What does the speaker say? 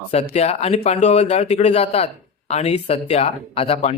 सत्या आणि पांडू हवालदार तिकडे जातात आणि सत्या आता पांडू.